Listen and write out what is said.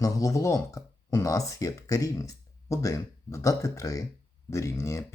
Головоломка. У нас є така рівність. 1 додати 3 дорівнює.